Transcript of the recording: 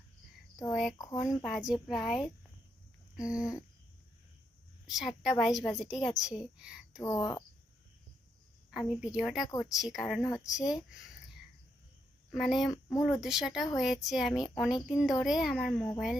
তো এখন বাজে প্রায় 7টা 22 বাজে, ঠিক আছে। তো আমি ভিডিওটা করছি কারণ হচ্ছে, মানে মূল উদ্দেশ্যটা হয়েছে আমি অনেক দিন ধরে আমার মোবাইল।